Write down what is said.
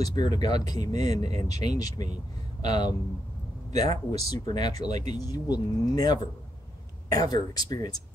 Spirit of God came in and changed me, that was supernatural. Like, you will never, ever experience